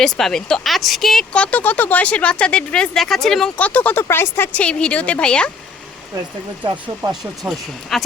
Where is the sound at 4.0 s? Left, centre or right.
Left.